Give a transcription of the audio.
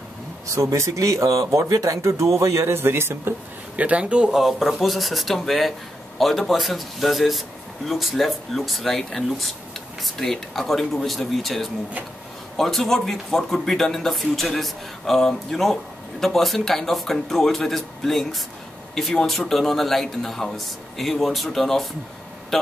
So basically, what we are trying to do over here is very simple. We are trying to propose a system where all the person does is looks left, looks right, and looks straight, according to which the wheelchair is moving. Also, what could be done in the future is, the person kind of controls with his blinks if he wants to turn on a light in the house, if he wants to turn off.